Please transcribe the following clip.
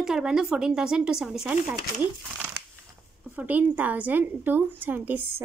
ಬಂದು 14,277 காட்டுವಿ. 14,277.